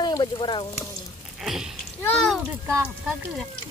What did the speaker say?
Baju barang. Yo, ka.